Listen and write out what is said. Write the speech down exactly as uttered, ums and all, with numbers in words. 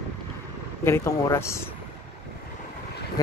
Ganitong oras.